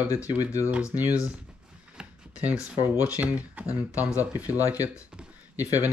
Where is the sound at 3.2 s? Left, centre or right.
Right.